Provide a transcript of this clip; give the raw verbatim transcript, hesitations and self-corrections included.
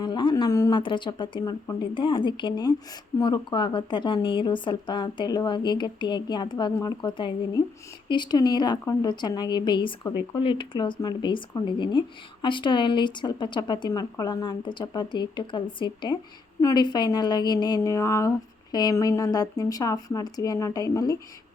ಅಲ್ಲ, ನಮ್ಗೆ ಮಾತ್ರ ಚಪಾತಿ ಮಾಡ್ಕೊಂಡಿದ್ದೆ. ಅದಕ್ಕೇ ಮುರುಕು ಆಗೋ ಥರ ನೀರು ಸ್ವಲ್ಪ ತೆಳುವಾಗಿ ಗಟ್ಟಿಯಾಗಿ ಹದವಾಗಿ ಮಾಡ್ಕೋತಾ ಇದ್ದೀನಿ. ಇಷ್ಟು ನೀರು ಹಾಕ್ಕೊಂಡು ಚೆನ್ನಾಗಿ ಬೇಯಿಸ್ಕೋಬೇಕು. ಲಿಡ್ ಕ್ಲೋಸ್ ಮಾಡಿ ಬೇಯಿಸ್ಕೊಂಡಿದ್ದೀನಿ. ಅಷ್ಟರಲ್ಲಿ ಸ್ವಲ್ಪ ಚಪಾತಿ ಮಾಡ್ಕೊಳ್ಳೋಣ ಅಂತ ಚಪಾತಿ ಹಿಟ್ಟು ಕಲಸಿಟ್ಟೆ. ನೋಡಿ, ಫೈನಲಾಗಿ ಇನ್ನೇನು ಆ ಫ್ಲೇಮ್ ಇನ್ನೊಂದು ಹತ್ತು ನಿಮಿಷ ಆಫ್ ಮಾಡ್ತೀವಿ ಅನ್ನೋ ಟೈಮಲ್ಲಿ.